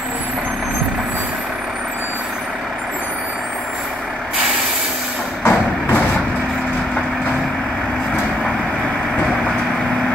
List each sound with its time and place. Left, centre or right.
5.4 s vehicle: left